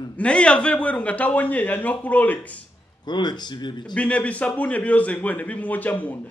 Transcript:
Naye yava ebweru nga tawonye, yanywa Clorox. Clorox bye biki? Bino ebisabuuni ebyoza engoye ne bimwokya munda.